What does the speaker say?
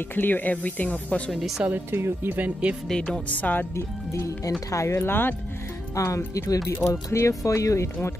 Clear everything, of course, when they sell it to you, even if they don't sod the entire lot, it will be all clear for you. It won't.